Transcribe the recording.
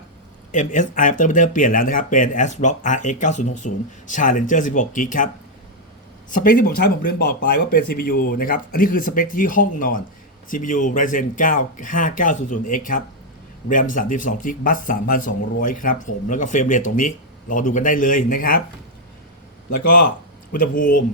MSI Afterburner เปลี่ยนแล้วนะครับ เป็น ASRock RX 9060 Challenger 16 GB ครับ สเปคที่ผมใช้ผมลืมบอกไปว่าเป็น CPU นะครับ อันนี้คือสเปคที่ห้องนอน CPU Ryzen 9 5900X ครับ RAM 32 GB bus 3,200 ครับผม แล้วก็frame rate ตรงนี้รอดูกันได้เลยนะครับ แล้วก็อุณหภูมิ